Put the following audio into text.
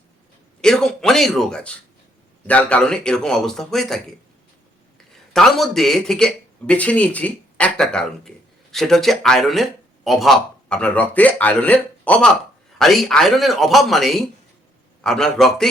এরকম অনেক রোগ আছে যার কারণে এরকম অবস্থা হয়ে থাকে। তার মধ্যে থেকে বেছে নিয়েছি একটা কারণকে, সেটা হচ্ছে আয়রনের অভাব। আপনার রক্তে আয়রনের অভাব। আর এই আয়রনের অভাব মানেই আপনার রক্তে